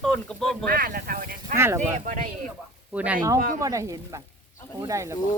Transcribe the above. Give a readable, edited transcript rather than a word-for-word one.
ต้นก็บ่เบิด มาแล้วบ่ บ่ได้ ผู้นั้น เอาคือบ่ได้เห็นบัดโอ้ได้แล้วบ่